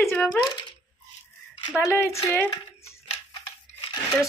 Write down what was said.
বাবা, ভালো হয়েছে। তো।